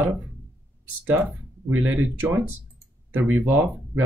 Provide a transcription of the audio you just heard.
Of stuff related to joints, the revolve.